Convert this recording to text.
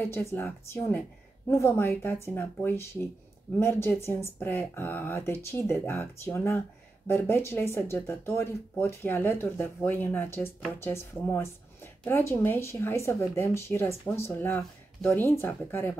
Treceți la acțiune, nu vă mai uitați înapoi și mergeți înspre a decide, a acționa. Berbecii săgetători pot fi alături de voi în acest proces frumos. Dragii mei, și hai să vedem și răspunsul la dorința pe care